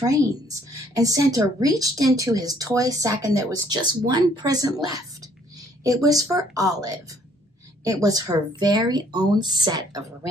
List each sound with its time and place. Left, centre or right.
0.0 s a woman's voice: centre
6.0 s a woman's voice: centre